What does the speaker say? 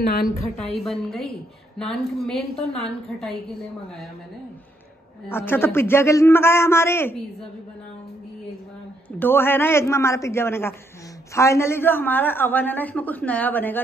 नान खटाई बन गई। नान मेन तो नान खटाई के लिए मंगाया मैंने। अच्छा, तो पिज्जा के लिए मंगाया हमारे? पिज्जा भी बनाऊंगी एक बार। दो है ना, एक में हमारा पिज्जा बनेगा। फाइनली जो हमारा अवन है ना, इसमें कुछ नया बनेगा।